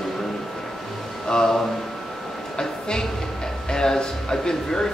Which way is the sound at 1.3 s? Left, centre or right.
Centre.